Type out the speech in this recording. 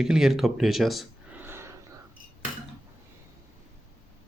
Şekilde geri toplayacağız.